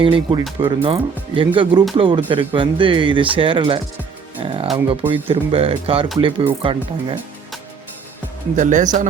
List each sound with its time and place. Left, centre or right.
0.0 s speech: right
4.4 s music: right
4.9 s speech: right
8.5 s speech: right